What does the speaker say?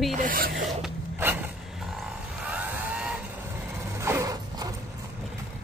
Mira.